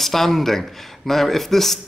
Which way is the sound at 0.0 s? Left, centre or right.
Centre.